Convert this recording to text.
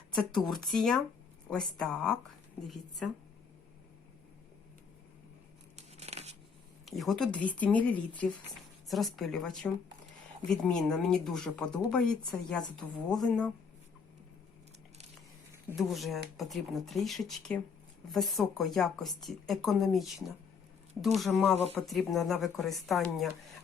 Це Турція. Ось так. Дивіться. Його тут 200 мл з розпилювачем. Відмінно, мені дуже подобається, я задоволена. Дуже потрібно трішечки. Високої якості, економічно. Дуже мало потрібно на використання.